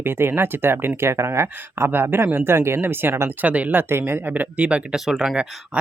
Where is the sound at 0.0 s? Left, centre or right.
Right.